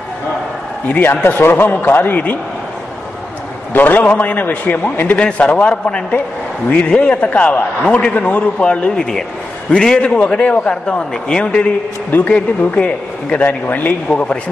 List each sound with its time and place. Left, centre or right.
0.8 s a man's voice: left
3.7 s a man's voice: left
14.0 s a man's voice: centre